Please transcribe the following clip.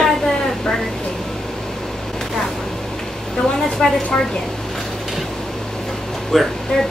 By the Burger King. That one. The one that's by the Target. Where? They're